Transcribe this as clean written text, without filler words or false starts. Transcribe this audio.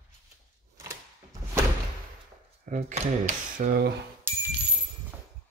Okay, so.